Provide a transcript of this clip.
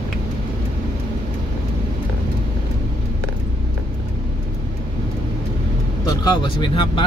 ຕອນເຂົ້າກໍຊິເປັນຮັບບັ